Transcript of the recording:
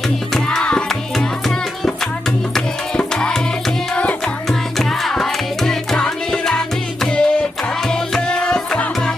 जेठानी रानी जेठ को ले।